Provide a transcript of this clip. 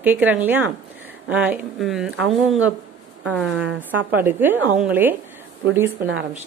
கேட்குறாங்க இல்லையா? அவங்கவுங்க சாப்பாடுக்கு அவங்களே ப்ரொடியூஸ் பண்ண ஆரம்பிச்சிட்டாங்க.